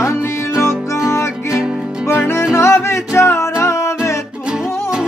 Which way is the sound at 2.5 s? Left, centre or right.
Left.